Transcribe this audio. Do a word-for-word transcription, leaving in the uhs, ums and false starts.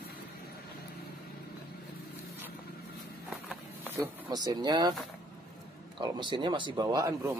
Tuh mesinnya, kalau mesinnya masih bawaan bro.